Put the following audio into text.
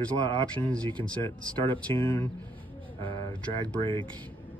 There's a lot of options. You can set startup tune, drag brake,